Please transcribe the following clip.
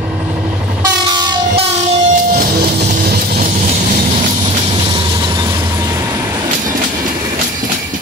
(no speech)